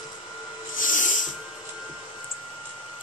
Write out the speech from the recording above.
(no speech)